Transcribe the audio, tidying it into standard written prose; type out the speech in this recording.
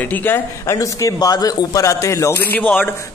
ठीक है। एंड उसके बाद ऊपर आते हैं लॉगिन रिवॉर्ड।